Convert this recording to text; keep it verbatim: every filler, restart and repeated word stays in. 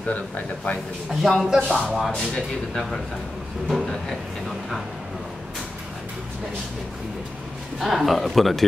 Got to find the vitamin. အရောင်သက်သာသွားတယ် And that is the number of times also. The head cannot turn around. Like that is clear. အဲ့ဒါ Uh, put a.